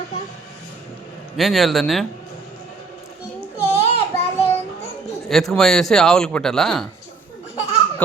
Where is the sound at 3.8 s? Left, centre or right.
Left.